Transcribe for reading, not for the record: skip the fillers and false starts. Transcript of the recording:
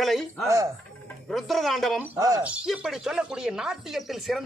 ருத்ரதாண்டவம் இப்படி சொல்லக்கூடிய நாட்டியத்தில் சிறந்த.